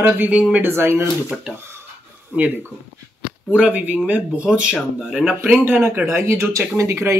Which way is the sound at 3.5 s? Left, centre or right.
Centre.